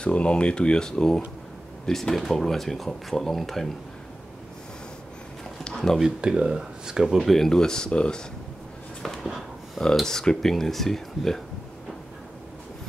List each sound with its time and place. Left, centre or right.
0.0 s speech: left; by 3.7 s centre
5.6 s a sound: centre
5.9 s speech: centre
7.2 s speech: centre
10.0 s speech: centre